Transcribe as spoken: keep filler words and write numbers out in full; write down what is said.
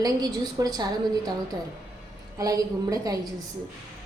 ముల్లంగి జ్యూస్ కూడా చాలామంది తాగుతారు. అలాగే గుమ్మడికాయ జ్యూసు.